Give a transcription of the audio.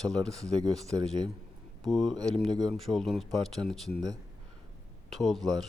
Parçaları size göstereceğim. Bu elimde görmüş olduğunuz parçanın içinde tozlar,